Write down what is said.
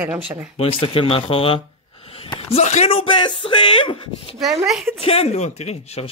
לא משנה. בוא נסתכל מאחורה. זכינו ב-20! באמת? כן, לא, תראי.